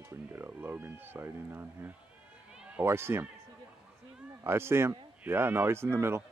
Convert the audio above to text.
If we can get a Logan sighting on here. Oh, I see him. I see him. Yeah, no, he's in the middle.